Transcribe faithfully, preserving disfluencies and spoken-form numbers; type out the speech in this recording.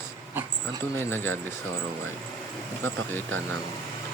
Ang tunay na godless sorrow ay nagpapakita ng.